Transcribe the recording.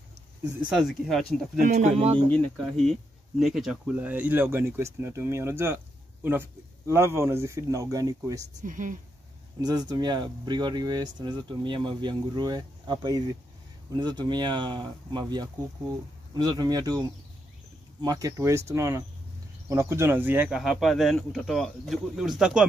Sasa zikihatch nitakuja Ama nichukue nini unamwaga? Nyingine kaa hii, niweke chakula ile organic waste natumia. Unajua larva unazifeed na organic waste. Unaweza zitumia brewery waste, unaweza tumia mavi ya nguruwe hapa hivi, unaweza tumia mavi ya kuku, unaweza tumia tu market waste, unaona? Unakuja unaziweka hapa, then utatoa zitakuwa.